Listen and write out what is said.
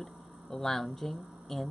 Lounging in.